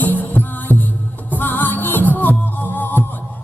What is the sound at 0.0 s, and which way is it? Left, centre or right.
Music, left.